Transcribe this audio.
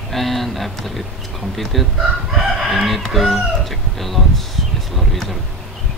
And after it's completed, you need to check the launch installer wizard.